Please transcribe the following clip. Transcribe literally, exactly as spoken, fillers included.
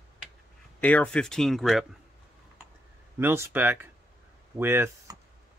A R fifteen grip, mil-spec with